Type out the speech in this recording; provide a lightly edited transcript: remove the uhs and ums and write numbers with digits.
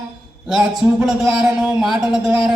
చూపుల ద్వారానో మాటల ద్వారా.